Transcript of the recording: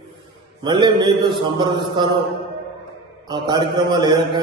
మళ్ళీ మీకు సంప్రదిస్తాను. ఆ కార్యక్రమాలు ఏ రకంగా.